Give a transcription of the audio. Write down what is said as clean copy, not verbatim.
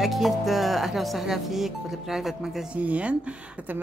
أكيد أهلا وسهلا فيك بال Private Magazine. كنت.